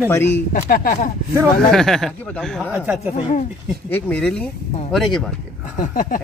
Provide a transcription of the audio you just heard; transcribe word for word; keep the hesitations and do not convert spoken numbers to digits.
परी। सिर्फ आगे बताऊंगा। अच्छा अच्छा सही। एक मेरे लिए और एक इबाद के।